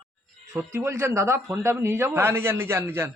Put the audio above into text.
সত্যি বলছেন দাদা, ফোনটা আমি নিয়ে যাবো? হ্যাঁ, নিয়ে যান, নিয়ে যান, নিয়ে যান।